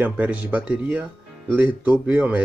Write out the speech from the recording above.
mAh de bateria, leitor biométrico.